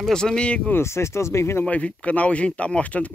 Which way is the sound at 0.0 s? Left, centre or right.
Centre.